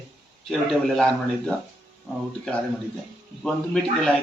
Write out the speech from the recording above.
Chair table ಎಲ್ಲ on ಮಾಡಿದ್ದು, ಊಟಕ್ಕೆಲ್ಲ arrange ಮಾಡಿದ್ದೆ. ಬಂದು ಮೀಟಿಂಗ್ ಎಲ್ಲ.